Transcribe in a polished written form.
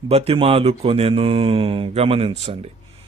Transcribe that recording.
బతిమాలుకొనెను. గమనించండి.